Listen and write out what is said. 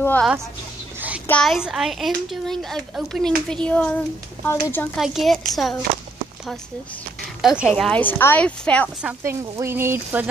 Guys, I am doing an opening video on all the junk I get, so pause this. Okay, guys, I found something we need for the